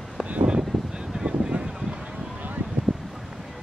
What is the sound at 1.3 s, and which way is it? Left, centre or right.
Boat, right.